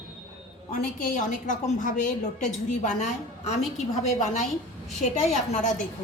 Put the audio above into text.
অনেকেই অনেক রকমভাবে লোট্টে ঝুরি বানায়, আমি কিভাবে বানাই সেটাই আপনারা দেখুন।